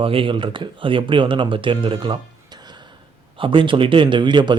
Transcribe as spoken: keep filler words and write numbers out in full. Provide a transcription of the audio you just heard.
வகைகள் இருக்குது. அது எப்படி வந்து நம்ம தேர்ந்தெடுக்கலாம் அப்படின்னு சொல்லிட்டு இந்த வீடியோ பதிவு.